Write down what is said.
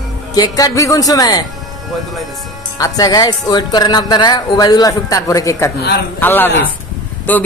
Cake কাটবি কোন সময়? আচ্ছা গাইস, ওয়েট করেন আপনারা, ওবায়দুল আসুক তারপরে কেক কাটবো। আল্লাহ হাফিজ। তো।